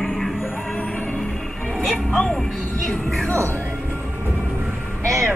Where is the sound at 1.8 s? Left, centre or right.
Centre.